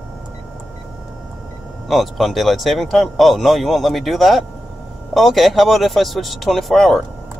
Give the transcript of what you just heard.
Oh, let's put on daylight saving time. Oh, no, you won't let me do that? Oh, okay, how about if I switch to 24 hour?